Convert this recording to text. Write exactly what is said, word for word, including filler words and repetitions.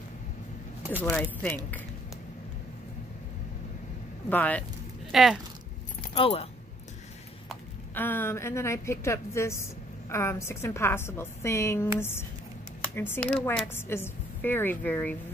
is what I think. But, eh, oh well. Um, and then I picked up this um, Six Impossible Things. And see, her wax is very, very,